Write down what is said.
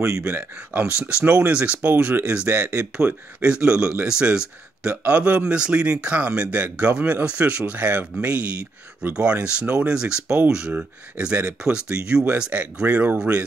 Where you been at? Snowden's exposure is that it put, look, it says the other misleading comment that government officials have made regarding Snowden's exposure is that it puts the U.S. at greater risk.